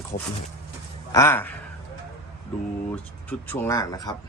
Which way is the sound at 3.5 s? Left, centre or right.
Centre.